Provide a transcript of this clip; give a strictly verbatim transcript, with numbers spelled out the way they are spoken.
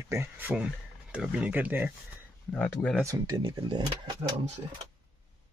Phone. तो अभी निकलते हैं, नात वगैरह सुनते निकलते हैं आराम से।